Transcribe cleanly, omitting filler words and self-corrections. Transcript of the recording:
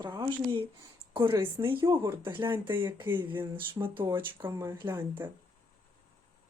Справжній корисний йогурт. Гляньте, який він шматочками, гляньте.